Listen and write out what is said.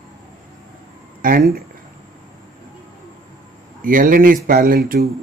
And LN is parallel to